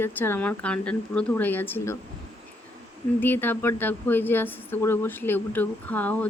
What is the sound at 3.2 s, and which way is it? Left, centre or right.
Speech, centre.